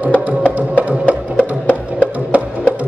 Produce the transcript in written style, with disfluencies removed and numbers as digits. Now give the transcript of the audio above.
(no speech)